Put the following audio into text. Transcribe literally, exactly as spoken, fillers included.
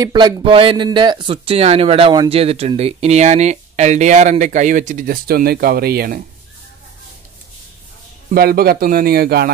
ഈ പ്ലഗ് പോയിന്റിന്റെ സ്വിച്ച് ഞാനിവിടെ ഓൺ ചെയ്തിട്ടുണ്ട്. ഇനി ഞാൻ L D R എന്റെ കൈ വെച്ചിട്ട് ജസ്റ്റ് ഒന്ന് കവർ ചെയ്യാണ്. ബൾബ് കത്തുന്നത് നിങ്ങൾക്ക് കാണാം.